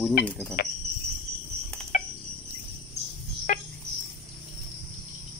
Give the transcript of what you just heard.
Bunyi, tuan-tuan.